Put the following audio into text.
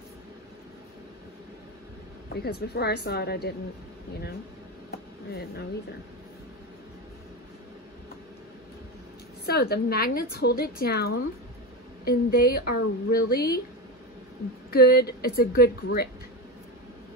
Because before I saw it, I didn't, you know, I didn't know either. So the magnets hold it down, and they are really good. It's a good grip.